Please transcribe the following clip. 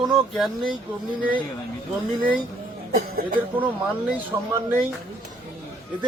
কোনো জ্ঞান নেই, গম্যি নেই, এদের কোনো মান নেই, সম্মান নেই। এদের।